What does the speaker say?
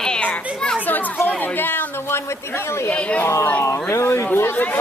Air. So it's holding down the one with the helium. Oh, really?